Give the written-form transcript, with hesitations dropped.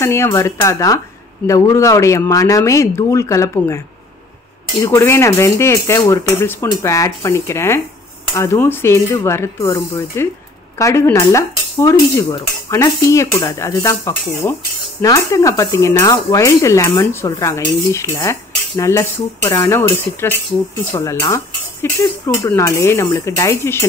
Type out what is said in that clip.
வாசனையாக வறுத்தாதான் இந்த ஊறுகாவுடைய மனமே தூள் கலப்புங்க. இது கூடவே நான் வெந்தயத்தை 1 டேபிள் ஸ்பூன் இப்போ ஆட் பண்ணிக்கிறேன். அதுவும் சேர்ந்து வறுத்து வரும்பொழுது கடுகு நல்லா பொரிஞ்சு வரும். ஆனால் தீயக்கூடாது, அதுதான் பக்குவம். நார்த்தங்காய் பார்த்திங்கன்னா வைல்டு லெமன் சொல்கிறாங்க இங்கிலீஷில். நல்ல சூப்பரான ஒரு சிட்ரஸ் ஃப்ரூட்னு சொல்லலாம். சிட்ரஸ் ஃப்ரூட்டுனாலே நம்மளுக்கு டைஜஷன்